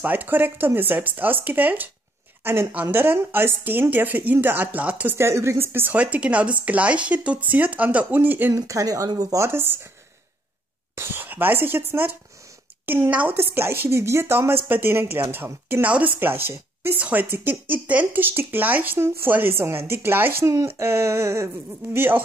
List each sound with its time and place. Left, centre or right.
0.0 s a woman's voice: right
5.1 s a sound: right
5.9 s speech: centre
8.5 s speech: right
11.0 s speech: right
20.5 s a sound: right
21.9 s speech: right